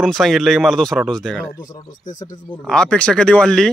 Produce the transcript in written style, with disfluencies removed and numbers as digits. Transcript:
सांगितलं की मला दुसरा डोस द्या गाड्या. हो, दुसरा डोस त्यासाठीच बोललो. अपेक्षा कधी वाढली?